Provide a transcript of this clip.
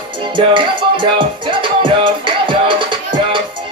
Duff, duff, duff, duff, duff.